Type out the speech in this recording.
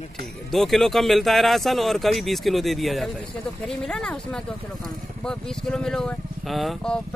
ठीक है, 2 किलो कम मिलता है राशन और कभी 20 किलो दे दिया जाता है। 20 किलो तो फ्री मिला ना, उसमें 2 किलो कम, वो 20 किलो मिलो हुआ है। हाँ। और।